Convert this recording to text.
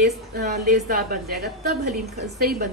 लेसदार बन जाएगा, तब हलीम सही बन।